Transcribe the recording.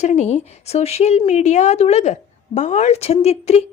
Social ಮೀಡಿಯಾದೊಳಗೆ ಭಾಳ ಚಂದಿತ್ರಿ.